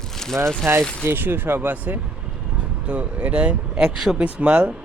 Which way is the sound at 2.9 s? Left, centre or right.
Right.